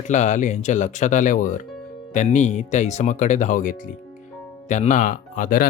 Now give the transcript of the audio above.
लाल यांच्या लक्षात आल्यावर त्यांनी त्या इसमाकडे धाव घेतली. त्यांना आदराने.